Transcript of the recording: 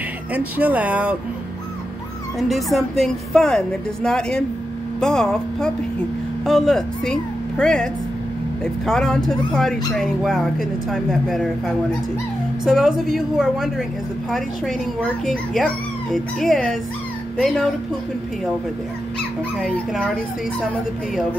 And chill out and do something fun that does not involve puppy. Oh, look, see? Prince. They've caught on to the potty training. Wow, I couldn't have timed that better if I wanted to. So those of you who are wondering, is the potty training working? Yep, it is. They know to poop and pee over there. Okay, you can already see some of the pee over